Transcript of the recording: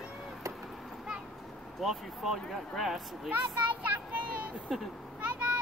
Well, if you fall, you got grass at least. Bye-bye, Jackie. Bye-bye.